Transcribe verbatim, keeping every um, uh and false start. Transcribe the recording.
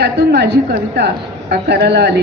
त्यातून माझी कविता आकाराला आली.